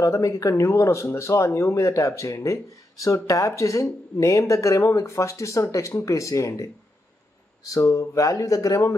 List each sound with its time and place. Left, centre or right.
0.0 s speech: left
7.7 s speech: left